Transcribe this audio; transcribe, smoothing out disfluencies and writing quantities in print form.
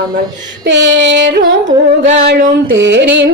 பேரும் புகழும்.